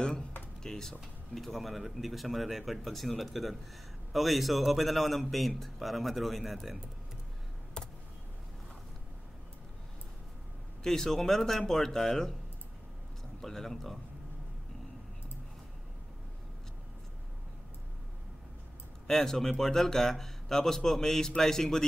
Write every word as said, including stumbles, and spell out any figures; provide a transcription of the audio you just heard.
Okay, so hindi ko, hindi ko siya ma-record pag sinulat ko doon. Okay, so open na lang ako ng Paint para ma-drawing natin. Okay, so kung meron tayong portal, sample na lang to. Ayan, so may portal ka. Tapos po, may splicing po dito.